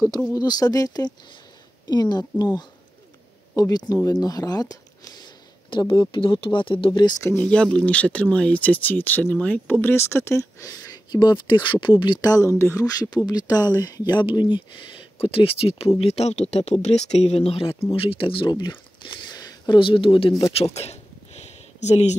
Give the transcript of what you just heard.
Котру буду садити. І на дно обітну виноград. Треба його підготувати до бризкання. Яблуні ще тримається цвіт, ще немає як побризкати. Хіба в тих, що пооблітали, он де груші пооблітали, яблуні, котрих цвіт пооблітав, то те побризкаю і виноград. Може, і так зроблю. Розведу один бачок. Залізні.